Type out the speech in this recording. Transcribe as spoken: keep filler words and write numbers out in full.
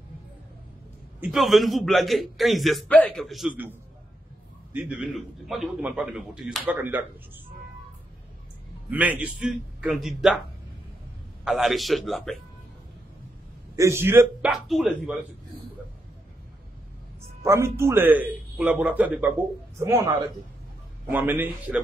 Ils peuvent venir vous blaguer quand ils espèrent quelque chose de vous. Ils deviennent le voter. Moi, je ne vous demande pas de me voter. Je ne suis pas candidat à quelque chose. Mais je suis candidat à la recherche de la paix. Et j'irai partout les Ivoiriens se trouvent. Parmi tous les collaborateurs de Gbagbo, c'est moi on a arrêté. On m'a mené chez les